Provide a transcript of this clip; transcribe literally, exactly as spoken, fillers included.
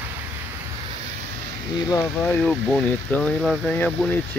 E lá vai o bonitão e lá vem a bonitinha.